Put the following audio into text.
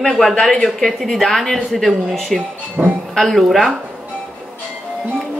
Guardare gli occhietti di Daniel, siete unici. Allora.